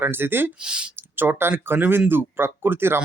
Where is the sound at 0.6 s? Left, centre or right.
Centre.